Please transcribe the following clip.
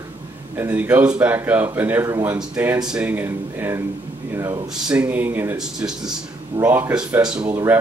And then he goes back up, and everyone's dancing and you know, singing, and it's just this raucous festival. The